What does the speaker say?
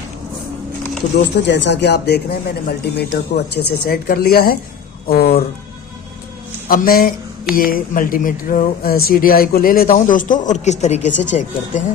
तो दोस्तों जैसा कि आप देख रहे हैं मैंने मल्टीमीटर को अच्छे से सेट कर लिया है और अब मैं ये मल्टीमीटर CDI को ले लेता हूं दोस्तों और किस तरीके से चेक करते हैं।